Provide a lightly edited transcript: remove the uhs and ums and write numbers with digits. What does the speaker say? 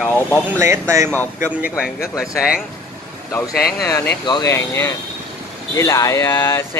Độ bóng led T1 cum nha các bạn, rất là sáng, độ sáng nét rõ ràng nha. Với lại.